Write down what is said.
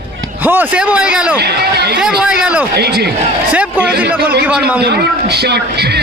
হো, সেভ হয়ে গেল, সেভ হয়ে গেল, সেভ করে দিল গোলকিপার মামুন। শট।